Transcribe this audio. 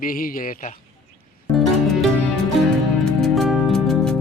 બેસી જાય હેઠા.